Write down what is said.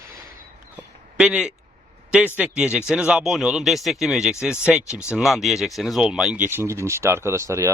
Beni destekleyecekseniz abone olun. Desteklemeyecekseniz sen kimsin lan diyecekseniz olmayın. Geçin gidin işte arkadaşlar ya.